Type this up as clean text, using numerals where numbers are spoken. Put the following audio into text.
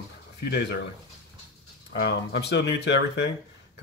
A few days early. I'm still new to everything.